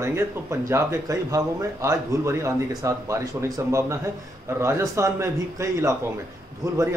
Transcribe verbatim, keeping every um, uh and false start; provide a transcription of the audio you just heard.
बढ़ेंगे तो पंजाब के कई भागों में आज धूल भरी आंधी के साथ बारिश होने की संभावना है। राजस्थान में भी कई इलाकों में धूल भरी।